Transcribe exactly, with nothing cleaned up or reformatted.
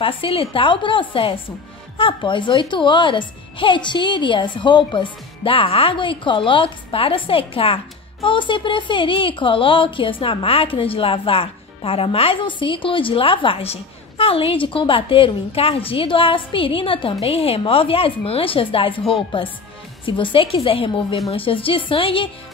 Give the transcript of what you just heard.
Facilitar o processo. Após oito horas, retire as roupas da água e coloque para secar. Ou, se preferir, coloque-as na máquina de lavar para mais um ciclo de lavagem. Além de combater o encardido, a aspirina também remove as manchas das roupas. Se você quiser remover manchas de sangue,